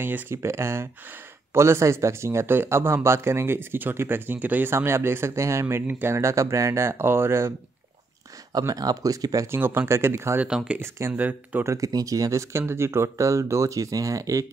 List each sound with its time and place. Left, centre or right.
0.0 s speech: right
6.1 s speech: right
8.5 s speech: right
9.5 s speech: right
10.4 s speech: centre
10.8 s speech: right
11.1 s speech: right
11.6 s speech: right